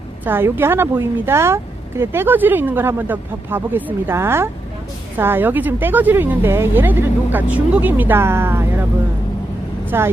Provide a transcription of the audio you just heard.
자, 여기 하나 보입니다. 근데 떼거지로 있는 걸 한번 더 봐보겠습니다. 자, 여기 지금 떼거지로 있는데 얘네들은 누굴까? 중국입니다, 여러분. 자,